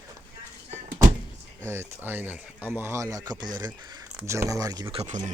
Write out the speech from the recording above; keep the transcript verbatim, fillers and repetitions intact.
Evet, aynen. Ama hala kapıları canavar gibi kapanıyor.